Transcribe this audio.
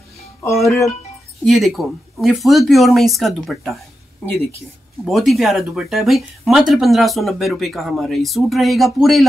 और ये देखो, ये फुल प्योर में इसका दुपट्टा है, ये देखिए बहुत ही प्यारा दुपट्टा है भाई। मात्र 1590 रुपए का हमारा ये सूट रहेगा। पूरे।